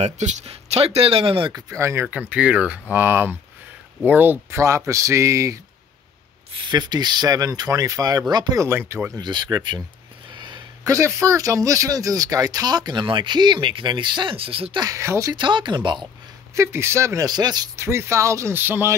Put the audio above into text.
Just type that in on your computer. World Prophecy 5725, or I'll put a link to it in the description. Because at first I'm listening to this guy talking, I'm like, he ain't making any sense. I said, what the hell's he talking about? 57, that's 3,000 some odd